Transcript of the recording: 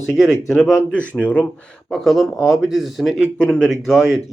Gerektiğini ben düşünüyorum. Bakalım Abi dizisinin ilk bölümleri gayet